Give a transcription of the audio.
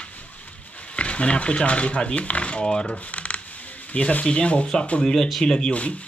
मैंने आपको 4 दिखा दिए और ये सब चीज़ें। होप सो आपको वीडियो अच्छी लगी होगी।